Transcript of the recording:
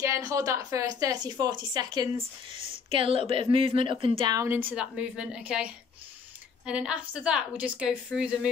Again, hold that for 30, 40 seconds. Get a little bit of movement up and down into that movement, okay? And then after that, we'll just go through the